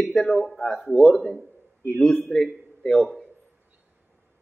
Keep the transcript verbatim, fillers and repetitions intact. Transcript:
A su orden, ilustre Teófilo.